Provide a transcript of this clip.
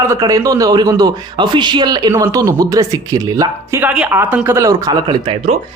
ಕಡೆಯಿಂದ ಅವರಿಗೊಂದು ಅಫಿಷಿಯಲ್ ಎನ್ನುವಂಥ ಒಂದು ಮುದ್ರೆ ಸಿಕ್ಕಿರಲಿಲ್ಲ. ಹೀಗಾಗಿ ಆತಂಕದಲ್ಲಿ ಅವರು ಕಾಲ ಕಳೀತಾ ಇದ್ರು.